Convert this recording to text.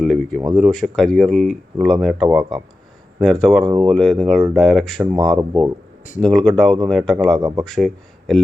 ലഭിക്കും. അതൊരു പക്ഷേ കരിയറിലുള്ള നേട്ടമാകാം. നേരത്തെ പറഞ്ഞതുപോലെ നിങ്ങൾ ഡയറക്ഷൻ മാറുമ്പോൾ നിങ്ങൾക്കുണ്ടാകുന്ന നേട്ടങ്ങളാകാം. പക്ഷേ.